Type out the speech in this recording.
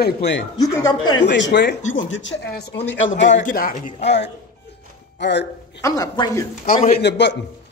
Ain't playing. You think I'm playing with you? You ain't playing. You going to get your ass on the elevator and get out of here. All right. All right. I'm not right here. I'm hitting the button.